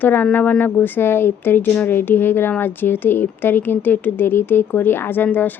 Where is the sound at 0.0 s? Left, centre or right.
Left.